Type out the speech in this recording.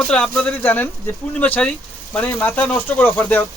আপনাদেরই জানেন যে পূর্ণিমা শাড়ি মানে মাথা নষ্ট করে অফার দেওয়া।